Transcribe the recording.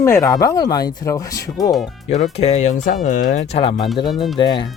라방을 많이 틀어가지고 이렇게 영상을 잘 안 만들었는데.